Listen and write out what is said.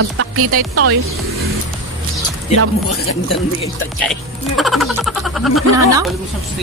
Agtakita ito eh. Di mo kakantan ni takay. Nana?